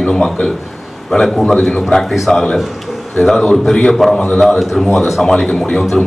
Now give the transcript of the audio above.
இன்னும் மக்கள் விலை கூடுனதுக்கு இன்னும் ப்ராக்டிஸ் ஆகலை. ஏதாவது ஒரு பெரிய படம் வந்து தான் அதை திரும்பவும் அதை சமாளிக்க முடியும். திரும்ப.